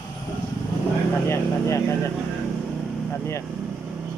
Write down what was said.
Tahniah, tahniah, tahniah. Tahniah.